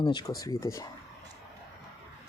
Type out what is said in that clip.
Сонечко світить.